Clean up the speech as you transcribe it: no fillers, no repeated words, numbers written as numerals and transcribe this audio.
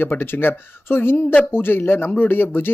செய்யப்பட்டுச்சுங்க. So இந்த பூஜையில் நம்மளுடைய விஜய்